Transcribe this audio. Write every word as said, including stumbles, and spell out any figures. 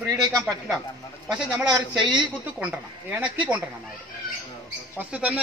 Breed ചെയ്യിക്കാൻ പറ്റില്ല. പക്ഷെ നമ്മൾ അവരെ ചെയ് കുത്ത് കൊണ്ടുവരണം, ഇണക്കി കൊണ്ടുവരണം. അവർ ഫസ്റ്റ് തന്നെ.